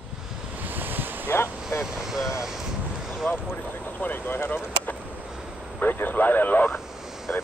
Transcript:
Yeah, it's 12:46:20. Go ahead, over. Bridge is line and lock.